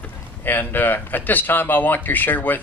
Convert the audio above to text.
And at this time, I want to share with